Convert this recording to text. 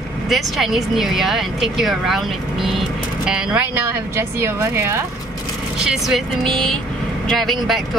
This Chinese New Year and take you around with me. And right now I have Jessie over here. She's with me driving back to